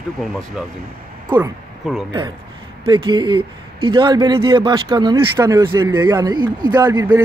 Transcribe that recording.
Olması lazım. Kurum. Kurum yani. Evet. Peki ideal belediye başkanının 3 tane özelliği, yani ideal bir belediye